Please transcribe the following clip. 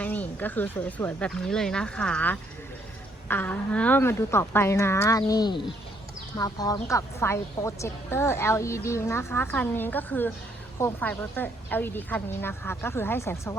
นี่ก็คือสวยๆ แบบนี้เลยนะคะ มาดูต่อไปนะนี่ มาพร้อมกับไฟโปรเจคเตอร์ LED นะคะ คันนี้ก็คือโคมไฟโปรเจคเตอร์ LED คันนี้นะคะ ก็คือให้แสงสว่าง